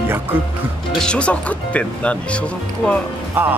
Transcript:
役で所属って何？所属は。あ。